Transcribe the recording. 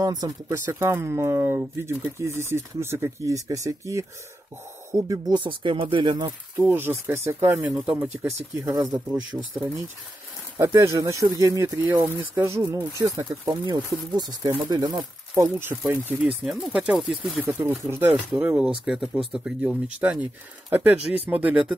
Нюансам, по косякам видим, какие здесь есть плюсы, какие есть косяки. Хобби-боссовская модель, она тоже с косяками, но там эти косяки гораздо проще устранить. Опять же, насчет геометрии я вам не скажу, но, честно, как по мне, вот хобби-боссовская модель, она получше, поинтереснее. Ну, хотя вот есть люди, которые утверждают, что ревеловская — это просто предел мечтаний. Опять же, есть модель от